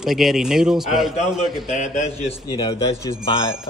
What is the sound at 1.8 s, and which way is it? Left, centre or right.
A man's voice, centre.